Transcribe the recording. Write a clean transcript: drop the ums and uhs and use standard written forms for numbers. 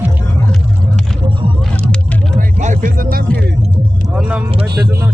ভাই, পেজের নাম কি? আমার নাম ভাই, পেজের নাম।